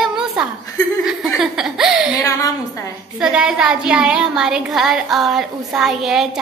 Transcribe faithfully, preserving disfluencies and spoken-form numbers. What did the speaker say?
मूसा। मेरा नाम उषा है। सो गाइस आज ही आए हैं हमारे घर और उषा आई है।